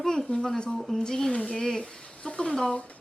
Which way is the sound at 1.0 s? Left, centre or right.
Centre.